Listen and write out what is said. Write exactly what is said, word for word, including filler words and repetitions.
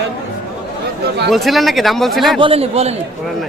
বলছিলেন নাকি দাম বলছিলেন? বলেনি বলেনি। বলেন নাই।